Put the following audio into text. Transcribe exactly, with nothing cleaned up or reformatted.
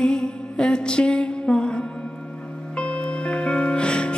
했지 뭐.